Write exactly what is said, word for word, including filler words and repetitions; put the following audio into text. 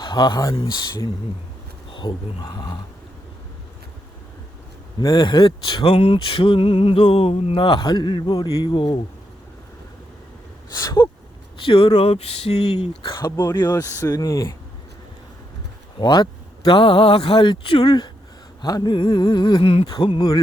한심하구나. 내 청춘도 날 버리고 속절없이 가버렸으니 왔다 갈 줄 아는 봄을.